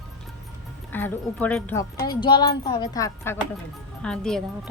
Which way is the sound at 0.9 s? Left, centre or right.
Centre.